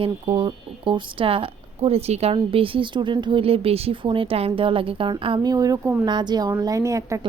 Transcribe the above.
কোর্সটা করেছি, কারণ বেশি স্টুডেন্ট হইলে বেশি ফোনে টাইম দেওয়া লাগে। কারণ আমি ওইরকম না যে অনলাইনে একটা।